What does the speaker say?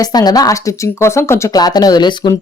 చేస్తాం కదా, ఆ స్టిచ్చింగ్ కోసం కొంచెం క్లాత్ అనేది వదిలేసుకుంటూ.